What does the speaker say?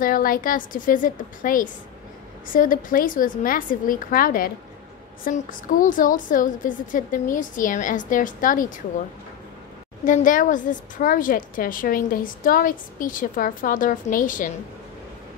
Like us to visit the place. So the place was massively crowded. Some schools also visited the museum as their study tour. Then there was this projector showing the historic speech of our father of nation.